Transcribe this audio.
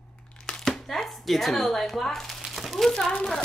That's ghetto. Like, why? Who's talking about?